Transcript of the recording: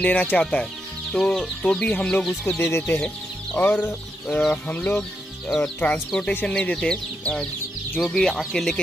लेना चाहता है तो भी हम लोग उसको दे देते हैं। और हम लोग ट्रांसपोर्टेशन नहीं देते, जो भी आके लेके।